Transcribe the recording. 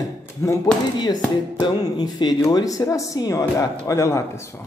Não poderia ser tão inferior e ser assim, olha lá, pessoal.